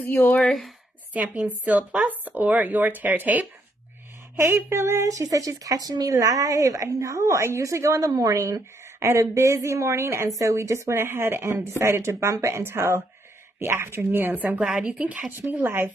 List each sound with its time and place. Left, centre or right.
0.1 s speech: left
0.5 s speech: centre
1.1 s speech: right
4.4 s speech: right
14.3 s a woman's voice: right
15.4 s speech: right